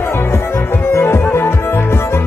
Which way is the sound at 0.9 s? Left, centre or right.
Left.